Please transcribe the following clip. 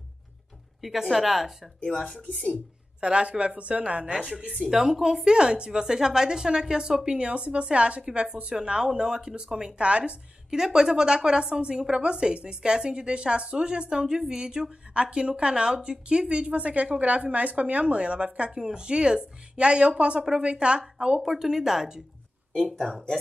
O que que a senhora acha? Eu acho que sim. A senhora acha que vai funcionar, né? Acho que sim. Tamo confiante. Você já vai deixando aqui a sua opinião se você acha que vai funcionar ou não aqui nos comentários, que depois eu vou dar coraçãozinho pra vocês. Não esquecem de deixar a sugestão de vídeo aqui no canal de que vídeo você quer que eu grave mais com a minha mãe. Ela vai ficar aqui uns dias e aí eu posso aproveitar a oportunidade. Então,